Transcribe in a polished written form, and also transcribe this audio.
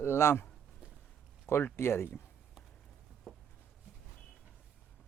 எல்லாம் குவாலிட்டியாக இருக்கும்.